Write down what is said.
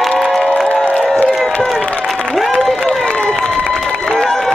Let's hear it for raising awareness.